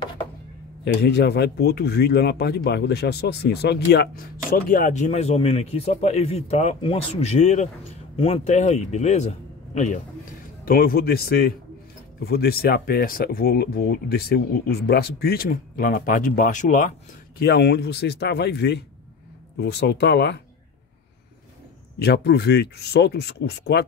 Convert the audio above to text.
E a gente já vai pro outro vídeo lá na parte de baixo. Vou deixar só assim, só guiadinho mais ou menos aqui, só para evitar uma sujeira, uma terra aí, beleza? Aí, ó. Então eu vou descer a peça, vou descer os braços Pitman lá na parte de baixo lá, que é onde você está, vai ver. Eu vou soltar lá. Já aproveito, solto os quatro.